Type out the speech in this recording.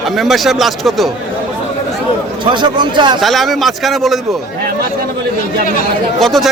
আর member সাহেব last কত? 650। তাহলে আমি মাঝখানে বলে দিব। কত?